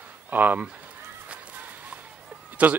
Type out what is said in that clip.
It does.